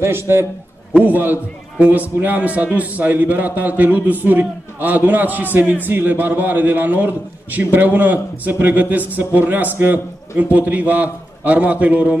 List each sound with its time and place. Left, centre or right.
0.0 s a man's voice: right
0.9 s a man's voice: right